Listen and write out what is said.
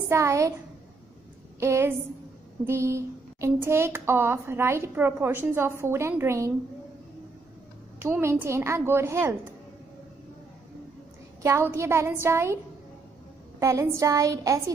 Diet is the intake of right proportions of food and drink to maintain a good health. क्या होती है balance diet? Balance diet ऐसी